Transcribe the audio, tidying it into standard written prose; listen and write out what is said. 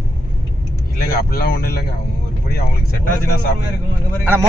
இல்லைங்க, அப்படிலாம் ஒன்றும் இல்லைங்க. அவங்க ஒருபடி அவங்களுக்கு செட் ஆச்சுன்னா சாப்பிடுங்க. ஆனால்.